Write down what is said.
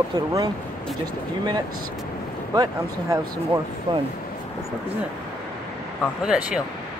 Up to the room in just a few minutes, but I'm going to have some more fun. What the fuck is that? Oh, look at that shield.